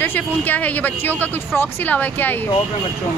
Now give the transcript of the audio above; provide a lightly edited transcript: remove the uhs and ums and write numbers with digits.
Chiffon क्या है ये? बच्चियों का कुछ फ्रॉक सिला हुआ है क्या है ये? टॉप है बच्चों।